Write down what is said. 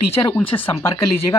Teacher उनसे संपर्क कर लीजिएगा।